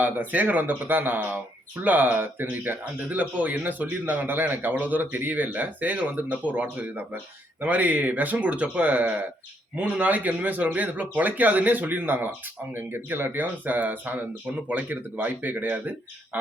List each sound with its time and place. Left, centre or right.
0.0 s speech: right